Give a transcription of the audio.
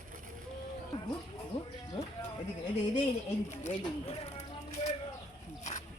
এদিকে এদিকে এদিকে এদিকে এদিকে।